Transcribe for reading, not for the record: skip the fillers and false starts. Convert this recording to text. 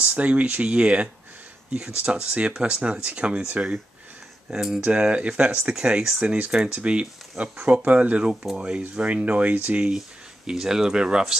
They reach a year, you can start to see a personality coming through. And if that's the case, then he's going to be a proper little boy. He's very noisy, he's a little bit rough.